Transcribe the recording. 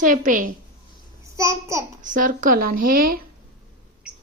Shape आहे? Circle. Circle. आणि हे?